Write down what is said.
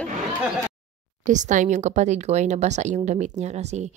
This time, yung kapatid ko ay nabasa yung damit niya kasi.